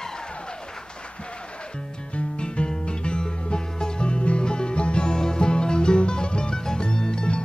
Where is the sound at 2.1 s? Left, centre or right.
Left.